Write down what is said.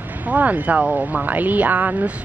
可能就買呢罌。